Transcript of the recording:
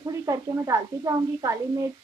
थोड़ी करके मैं डालती जाऊँगी काली मिर्च।